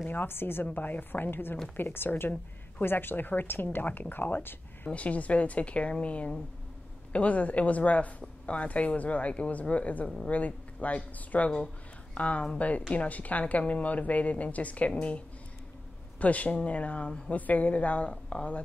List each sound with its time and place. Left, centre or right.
0.1 s speech: left
0.7 s speech: left
4.8 s speech: left
11.5 s speech: centre